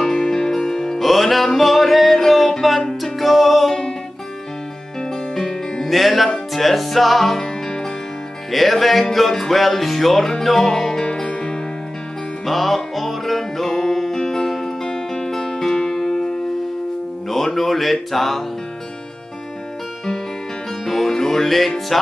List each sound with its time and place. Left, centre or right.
0.3 s music: centre
0.9 s music: centre
5.3 s music: centre
5.9 s music: centre
7.6 s music: left
8.5 s music: centre
11.2 s music: left
12.4 s music: centre
17.3 s a sound: centre
20.8 s music: centre